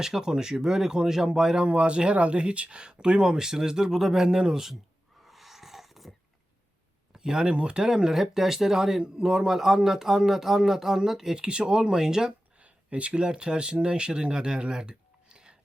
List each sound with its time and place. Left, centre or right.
0.0 s speech: centre
1.6 s speech: right
5.2 s a sound: centre
7.1 s a sound: centre
7.5 s speech: right
11.4 s speech: right
12.5 s speech: right